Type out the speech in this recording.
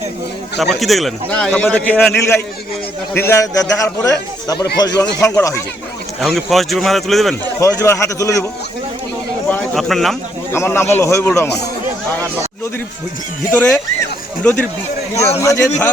তারপর কি দেখলেন? তারপরে দেখি নীলগাই। নীলগাই দেখার পরে তারপরে ফরেস্ট বিভাগকে ফোন করা হয়েছে। এখন কি ফরেস্ট ডিপার্টমেন্ট হাতে তুলে দেবেন? ফরেস্ট বিভাগ হাতে তুলে দেবো। আপনার নাম? আমার নাম হলো হবিবুর রহমান। নদীর ভিতরে, নদীর মাঝে।